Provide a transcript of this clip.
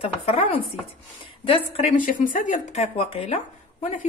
في الفران ونسيت. دازت تقريبا شي 5 ديال الدقائق واقيلا وأنا في.